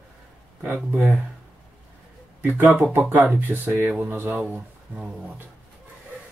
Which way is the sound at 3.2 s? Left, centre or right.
Right.